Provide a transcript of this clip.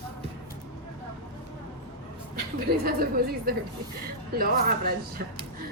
Pinagsasabi mo 6:30. Loka ka, Francia.